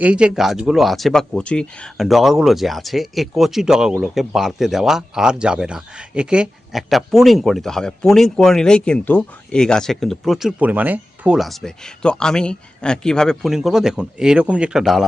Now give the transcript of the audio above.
এই যে গাছগুলো আছে বা কচি ডগাগুলো যে আছে, এই কচি ডগাগুলোকে বাড়তে দেওয়া আর যাবে না, একে একটা পুনিং করে নিতে হবে। পুনিং করে নিলেই কিন্তু এই গাছে কিন্তু প্রচুর পরিমাণে ফুল আসবে। তো আমি কিভাবে পুনিং করব দেখুন, এইরকম যে একটা ডাল।